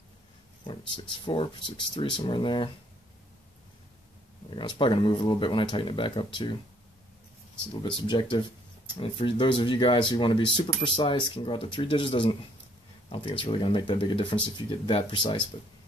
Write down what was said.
0.64, 0.63, somewhere in there. There you go. It's probably going to move a little bit when I tighten it back up too. It's a little bit subjective. And for those of you guys who want to be super precise, can go out to 3 digits. I don't think it's really going to make that big a difference if you get that precise, but.